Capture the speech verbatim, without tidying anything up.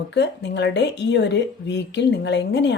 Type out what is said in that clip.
നമുക്ക് നിങ്ങളുടെ ഈ ഒരു വീക്കിൽ നിങ്ങൾ എങ്ങനെയാണ്.